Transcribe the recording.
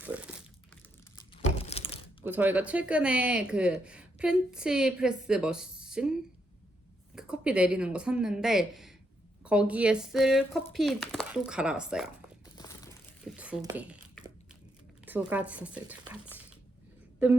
그리고 저희가 최근에 그 French press machine 그 커피 내리는 거 샀는데 거기에 쓸 커피도 갈아왔어요. 두 개. 두 가지 샀어요. 두 가지.